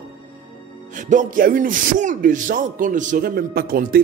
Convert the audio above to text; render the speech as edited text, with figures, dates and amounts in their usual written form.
Donc il y a une foule de gens qu'on ne saurait même pas compter.